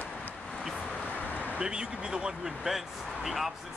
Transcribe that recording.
Maybe you could be the one who invents the opposite.